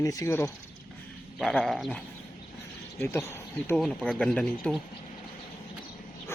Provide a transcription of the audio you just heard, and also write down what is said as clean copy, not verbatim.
Siguro para ano, ito napakaganda nito.